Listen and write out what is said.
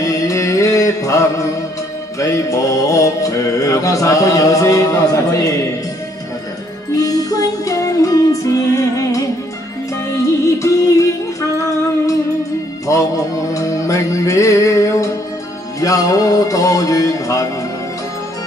憑你莫長。多謝晒波兒老師，多謝晒波兒。多謝。願君跟前離別遠行，同明了有多怨恨。